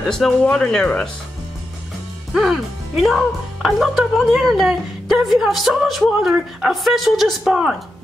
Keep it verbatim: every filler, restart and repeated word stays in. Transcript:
There's no water near us. Hmm, you know, I looked up on the internet that if you have so much water, a fish will just spawn.